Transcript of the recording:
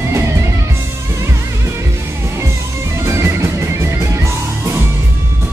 (no speech)